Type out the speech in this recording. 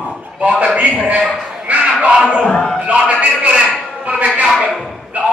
बहुत तकलीफ है, मैं ना कान दूं, लौट करे, पर मैं क्या करूं?